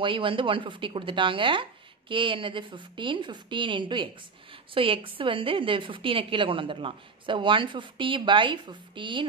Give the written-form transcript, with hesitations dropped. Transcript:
Y வந்து 150 கொடுத்துட்டாங்க. K என்னது? 15, 15 into x. So x வந்து இந்த 15ஐ கீழே கொண்டு வந்துடலாம். So 150 by 15.